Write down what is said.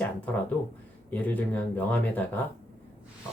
않더라도 예를 들면 명함에다가